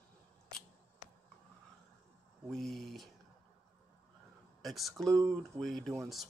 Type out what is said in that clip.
We exclude, we doing